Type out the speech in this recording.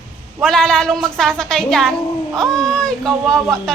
Wala lalong magsasakay dyan. Ay, kawawa.